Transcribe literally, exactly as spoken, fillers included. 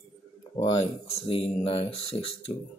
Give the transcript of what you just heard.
Why three nine six two.